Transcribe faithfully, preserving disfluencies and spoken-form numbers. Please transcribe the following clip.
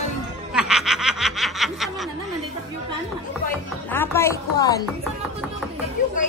Unsa man na naman dito tapioca na. Napay kuan.